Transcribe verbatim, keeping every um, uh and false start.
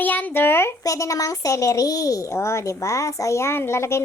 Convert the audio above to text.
Coriander, pwede namang celery. Oh, di ba? So ayan, lalagay.